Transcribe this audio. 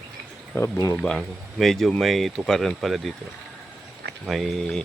Oh, bumaba ako. Medyo may tukaran pala dito. May